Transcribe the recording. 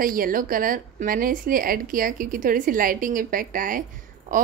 Yellow colour मैंने इसलिए add किया क्योंकि थोड़ी सी लाइटिंग इफेक्ट आए। और।